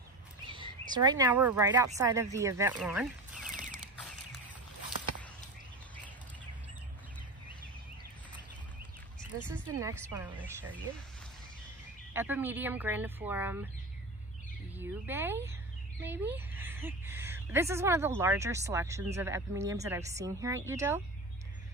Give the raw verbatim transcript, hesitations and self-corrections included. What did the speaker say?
So right now we're right outside of the event lawn. So this is the next one I want to show you. Epimedium grandiflorum Ube, maybe? This is one of the larger selections of epimediums that I've seen here at U D I L.